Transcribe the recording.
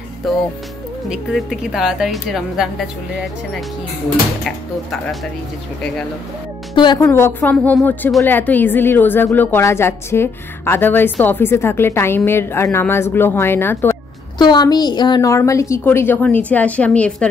তো দেখতে দেখতে কি তাড়াতাড়ি যে রমজানটা চলে যাচ্ছে না কি বলবো, এত তাড়াতাড়ি যে চলে গেল। তো এখন work from home হচ্ছে বলে এত ইজিলি রোজাগুলো করা যাচ্ছে, আদারওয়াইজ তো অফিসে থাকলে টাইমের আর নামাজগুলো হয় না। তো আমি নর্মালি কি করি, যখন নিচে আসি আমি ইফতার।